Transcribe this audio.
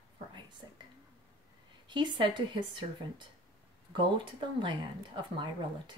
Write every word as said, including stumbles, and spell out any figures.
for Isaac. He said to his servant, "Go to the land of my relatives.